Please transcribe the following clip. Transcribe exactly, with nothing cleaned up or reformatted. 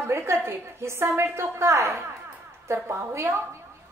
मिळकतीत हिस्सा मिळतो काय? तर पाहूया.